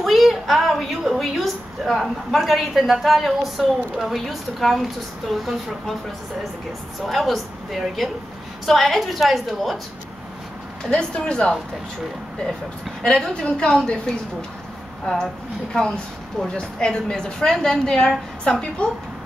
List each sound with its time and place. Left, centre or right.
0.0 s a woman's voice: centre
7.1 s a woman's voice: centre
10.9 s speech: centre
13.0 s a woman's voice: centre